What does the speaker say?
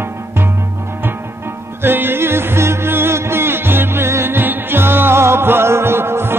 Ey Sibti İbn Cafer.